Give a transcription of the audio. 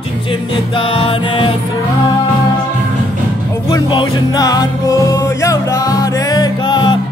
ချစ်ခြင်းမေတ္တာနဲ့ဆိုတာ ဝန်ပေါင်းရှင်နန်ကို ရောက်လာတဲ့အခါ။